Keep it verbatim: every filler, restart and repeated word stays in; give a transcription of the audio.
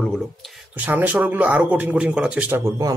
তো সামনের সরলগুলো আরো কঠিন কঠিন করার চেষ্টা করবো।